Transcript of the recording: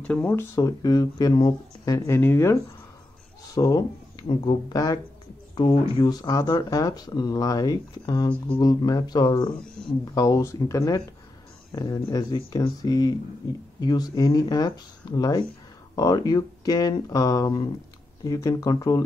Mode, so you can move anywhere. So go back to use other apps like Google Maps or browse internet, and as you can see, use any apps like, or you can control.